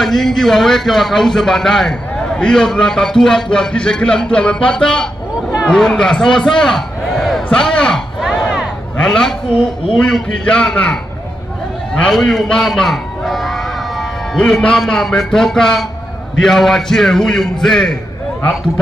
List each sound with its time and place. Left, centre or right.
0.0 s a man's voice: centre
8.2 s a sound: centre
9.0 s a man's voice: centre